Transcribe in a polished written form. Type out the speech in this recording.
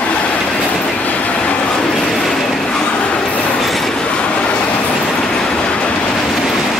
(no speech)